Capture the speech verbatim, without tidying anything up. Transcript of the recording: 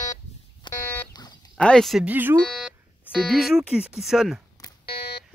Ah, et c'est Bijou. C'est Bijou qui, qui sonne.